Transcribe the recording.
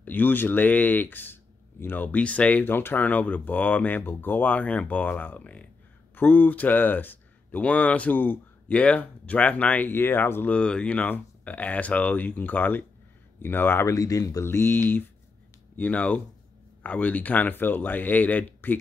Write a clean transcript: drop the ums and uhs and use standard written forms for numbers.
Use your legs. You know, be safe. Don't turn over the ball, man. But go out here and ball out, man. Prove to us, the ones who, yeah, draft night, yeah, I was a little, you know, an asshole, you can call it. You know, I really didn't believe, you know, I really kind of felt like, hey, that pick